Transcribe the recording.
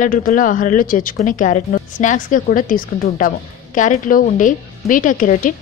రూపంలో ఆహారంలో చేర్చుకునే క్యారెట్ను స్నాక్స్గా కూడా తీసుకుంటూ ఉంటాము. క్యారెట్లో ఉండే బీటా కెరోటిన్